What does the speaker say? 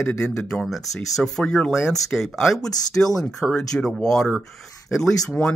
Into dormancy. So for your landscape, I would still encourage you to water at least one